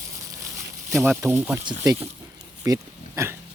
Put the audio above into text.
แต่ว่าถุงพลาสติกปิด